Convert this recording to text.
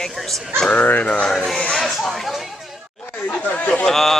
Acres. Very nice.